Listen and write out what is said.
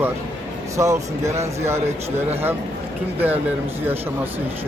Var. Sağ olsun gelen ziyaretçilere hem tüm değerlerimizi yaşaması için.